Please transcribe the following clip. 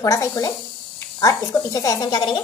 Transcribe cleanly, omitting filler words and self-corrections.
थोड़ा सा ही खोलें और इसको पीछे से ऐसे हम क्या करेंगे।